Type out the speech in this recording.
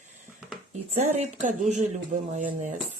І ця рибка дуже любить майонез.